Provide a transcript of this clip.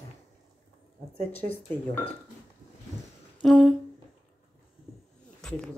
А це чистий йод. Ну.